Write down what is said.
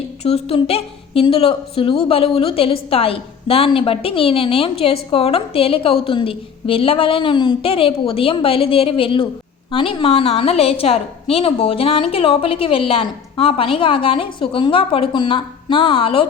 చూస్తుంటే ఇందులో సులువు బలువులు తెలుస్తాయి. దాన్ని బట్టి నీ నిర్ణయం చేసుకోవడం తేలికవుతుంది. వెళ్ళవలెననుంటే రేపు ఉదయం బయలుదేరి వెళ్ళు అని మా నాన్న లేచారు. నేను భోజనానికి లోపలికి వెళ్ళాను. ఆ పని కాగానే సుఖంగా పడుకున్నా. నా ఆలోచన.